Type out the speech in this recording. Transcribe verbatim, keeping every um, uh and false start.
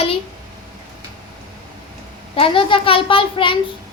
దాని తర్వాత కలపాలి ఫ్రెండ్స్.